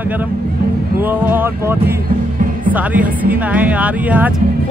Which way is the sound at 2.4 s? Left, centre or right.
Right.